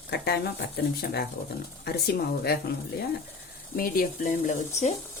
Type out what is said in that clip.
கட்டாயமாக 10 நிமிஷம் வேக விடணும். அரிசி மாவு வேகணும் இல்லையா? மீடியம் ஃப்ளேமில் வச்சு.